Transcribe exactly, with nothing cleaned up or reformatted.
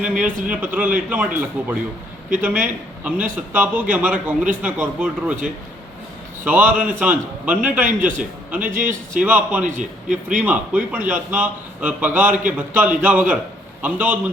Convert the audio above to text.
અને મેયરશ્રીને પત્ર એટલા માટે લખવો પડ્યો કે તમે અમને સત્તા આપો કે અમારા કોંગ્રેસના કોર્પોરેટરો છે, સવાર અને સાંજ બંને ટાઈમ જશે અને જે સેવા આપવાની છે એ ફ્રીમાં, કોઈ પણ જાતના અ, પગાર કે ભથ્થા લીધા વગર અમદાવાદ.